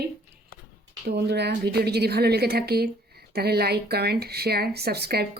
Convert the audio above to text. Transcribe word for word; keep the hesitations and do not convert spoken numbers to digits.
তো বন্ধুরা, ভিডিওটি যদি ভালো লেগে থাকে তাহলে like, comment, share, subscribe.